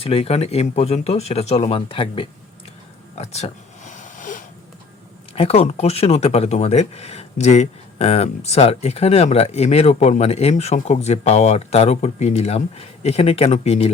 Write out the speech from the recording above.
ছিল, এখানে এম পর্যন্ত সেটা চলমান থাকবে। আচ্ছা, এখন কোশ্চেন হতে পারে তোমাদের যে স্যার, এখানে আমরা এম এর ওপর, মানে এম সংখ্যক যে পাওয়ার তার উপর পি নিলাম, এখানে কেন পি নিলাম?